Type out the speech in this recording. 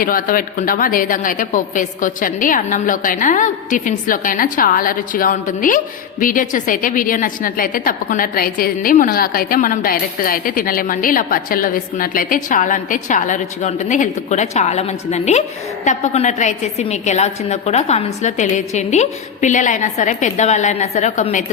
తర్వాత పెట్టుకుంటామో అదేవిధంగా అయితే పోపు వేసుకోవచ్చండి. అన్నంలోకైనా టిఫిన్స్లోకైనా చాలా రుచిగా ఉంటుంది. వీడియో చూసి అయితే వీడియో నచ్చినట్లయితే తప్పకుండా ట్రై చేయండి. మునగాకు అయితే మనం డైరెక్ట్గా అయితే తినలేమండి. ఇలా పచ్చళ్ళలో వేసుకున్నట్లయితే చాలా అంటే చాలా రుచిగా ఉంటుంది. హెల్త్ కూడా చాలా మంచిదండి. తప్పకుండా ట్రై చేసి మీకు ఎలా వచ్చిందో కూడా కామెంట్స్లో తెలియచేయండి. పిల్లలైనా సరే పెద్దవాళ్ళైనా సరే ఒక మెతుకు.